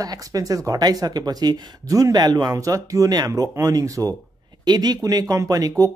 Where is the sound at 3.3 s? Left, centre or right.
Right.